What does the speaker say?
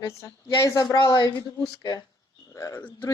Я і забрала і від гуски.